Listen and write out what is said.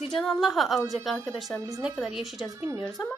Can Allah alacak arkadaşlar. Biz ne kadar yaşayacağız bilmiyoruz ama.